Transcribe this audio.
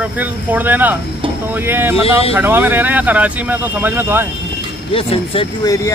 फिर फोड़ देना, तो ये मतलब खंडवा में रह रहे हैं या कराची में, तो समझ में तो आए। ये सेंसिटिव एरिया।